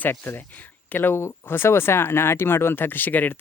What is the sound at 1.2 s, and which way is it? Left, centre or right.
Speech, left.